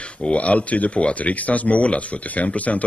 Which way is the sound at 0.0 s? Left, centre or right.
Left.